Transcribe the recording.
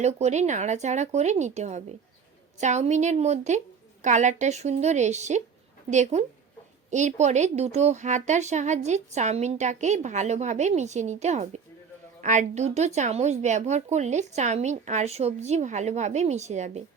ভালো করে নাড়াচাড়া করে নিতে হবে। চাউমিনের মধ্যে কালারটা সুন্দর এসছে দেখুন। এরপরে দুটো হাতার সাহায্যে চাউমিনটাকে ভালোভাবে মিশিয়ে নিতে হবে। আর দুটো চামচ ব্যবহার করলে চাউমিন আর সবজি ভালোভাবে মিশে যাবে।